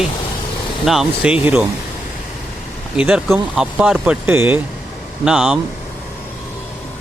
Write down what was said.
நாம் செய்கிறோம். இதற்கும் அப்பாற்பட்டு நாம்.